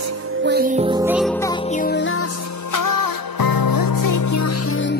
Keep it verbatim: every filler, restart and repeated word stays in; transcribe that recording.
When you think that you lost, oh, I will take your hand.